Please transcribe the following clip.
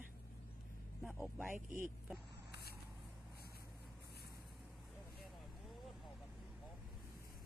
มาอบไว้อีก